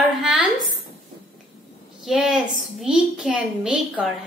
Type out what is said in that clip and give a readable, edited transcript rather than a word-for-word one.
Our hands? Yes, we can make our